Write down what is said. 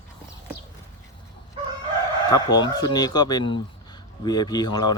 ครับผมชุดนี้ก็เป็น VIP ของเรา